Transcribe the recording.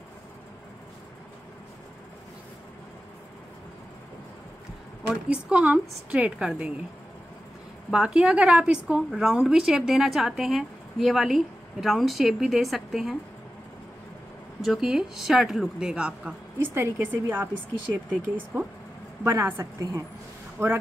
और इसको हम स्ट्रेट कर देंगे। बाकी अगर आप इसको राउंड भी शेप देना चाहते हैं, ये वाली राउंड शेप भी दे सकते हैं, जो कि ये शर्ट लुक देगा आपका। इस तरीके से भी आप इसकी शेप देके इसको बना सकते हैं। और